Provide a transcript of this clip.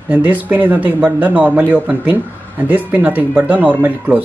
Then this pin is nothing but the normally open pin, and this pin nothing but the normally closed.